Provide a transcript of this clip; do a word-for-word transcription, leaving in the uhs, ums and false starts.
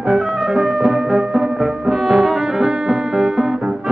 (no speech)